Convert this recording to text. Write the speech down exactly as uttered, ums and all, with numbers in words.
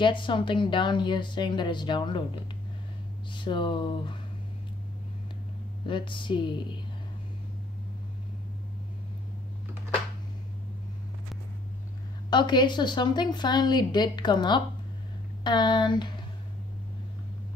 Get something down here saying that it's downloaded. So let's see. Okay, so something finally did come up, and